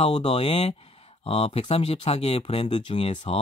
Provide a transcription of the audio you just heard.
파우더의 134개의 브랜드 중에서.